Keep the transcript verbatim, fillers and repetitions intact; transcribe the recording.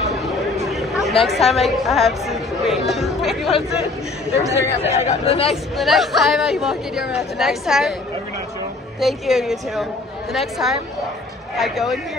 Next time I, I have to wait. Wait, what's it? They're staring at me. I got the next the next time I walk in here, I'm gonna have to The next time. Thank you, you too. The next time I go in here.